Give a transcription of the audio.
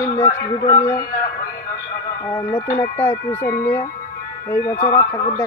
Next video নিয়ে, নতুন একটা এপিসোড নিয়ে। এই বছর আর ঠাকুর।